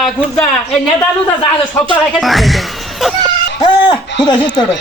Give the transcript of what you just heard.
গুর্দা এই নেতা নুতা যা আছে সব তো রেখে দিছে। হ্যাঁ, খুব।